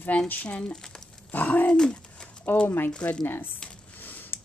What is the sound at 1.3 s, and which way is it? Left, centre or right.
Speech, left.